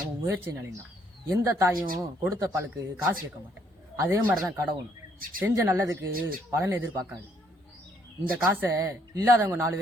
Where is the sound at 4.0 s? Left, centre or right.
Right.